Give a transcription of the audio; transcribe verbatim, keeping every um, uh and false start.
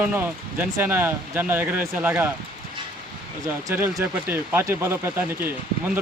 జనసేన జెండా ఎగరవేసేలాగా చర్యలు చేపట్టి పార్టీ బలోపేతానికి ముందు.